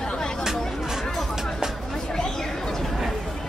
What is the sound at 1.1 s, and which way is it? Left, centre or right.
Music, centre.